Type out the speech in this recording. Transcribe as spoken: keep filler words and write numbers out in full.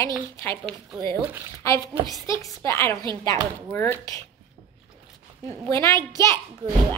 Any type of glue. I have glue sticks, but I don't think that would work. When I get glue,